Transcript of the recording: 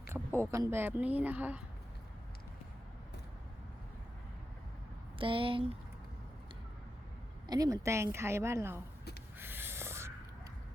เขาปลูกกันแบบนี้นะคะ แตง อันนี้เหมือนแตงไทยบ้านเรา